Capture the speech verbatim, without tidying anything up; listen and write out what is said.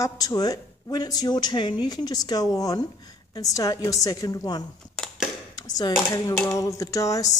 up to it, when it's your turn, you can just go on and start your second one. So having a roll of the dice.